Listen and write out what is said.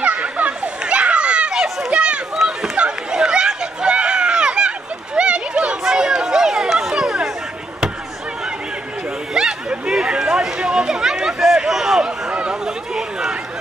Ja! Ja! Lekker twee! Lekker twee! Kom op!